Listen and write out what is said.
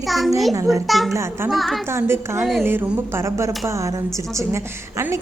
இருக்கீங்க? நல்லா இருக்கீங்களா? தமிழ் புத்தாண்டு காலையிலே ரொம்ப பரபரப்பாக ஆரம்பிச்சிருச்சுங்க. அன்னைக்கு.